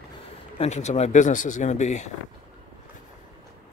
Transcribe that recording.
Entrance of my business is going to be.